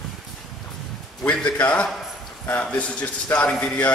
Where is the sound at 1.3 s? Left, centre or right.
Centre.